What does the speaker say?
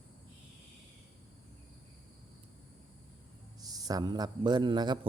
สำหรับเบิ้ลนะครับ